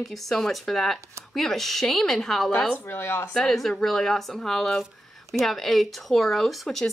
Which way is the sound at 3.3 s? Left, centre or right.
Centre.